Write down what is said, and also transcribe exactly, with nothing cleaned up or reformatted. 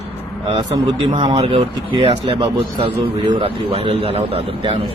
अ, समृद्धी महामार्गावरती खिळे असल्याबाबतचा जो व्हिडिओ रात्री व्हायरल झाला होता, तर त्या.